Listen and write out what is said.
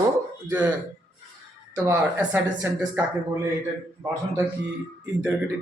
যে তোমার assertive sentence কাকে বলে, এটার গঠনটা কি, ইন্টারোগেটিভ।